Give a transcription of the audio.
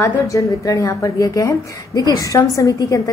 और जन वितरण यहाँ पर दिया गया है। देखिए श्रम समिति के अंतर्गत।